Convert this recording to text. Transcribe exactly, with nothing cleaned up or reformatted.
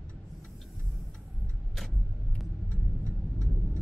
(no speech)